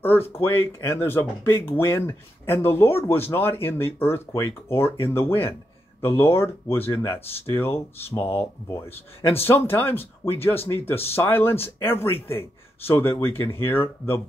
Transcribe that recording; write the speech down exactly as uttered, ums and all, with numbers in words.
earthquake and there's a big wind, and the Lord was not in the earthquake or in the wind. The Lord was in that still small voice. And sometimes we just need to silence everything so that we can hear the